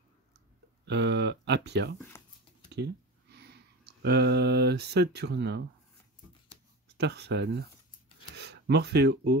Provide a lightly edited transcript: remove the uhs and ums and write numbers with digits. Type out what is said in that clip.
Apia, ok. Saturnin, Starsan, Morpheo.